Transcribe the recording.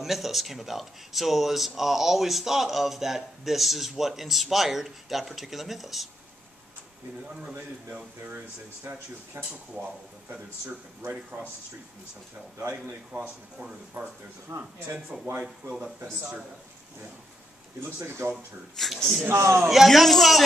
Mythos came about. So it was always thought of that this is what inspired that particular mythos. In an unrelated note, there is a statue of Quetzalcoatl, the feathered serpent, right across the street from this hotel. Diagonally across in the corner of the park, there's a 10-foot wide quilled up feathered serpent. Yeah. It looks like a dog turd. Oh. Yeah, that's what